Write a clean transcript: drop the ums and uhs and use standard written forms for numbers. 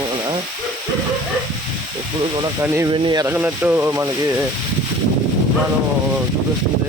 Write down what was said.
ఎప్పుడు కూడా కనీ విని ఎరగనట్టు మనకి తుఫాను చూపిస్తుంది.